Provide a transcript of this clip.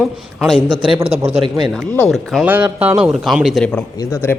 ஆனால் இந்த திரைப்படத்தை பொறுத்த வரைக்குமே நல்ல ஒரு கலகட்டான ஒரு காமெடி திரைப்படம். இந்த திரைப்படம்.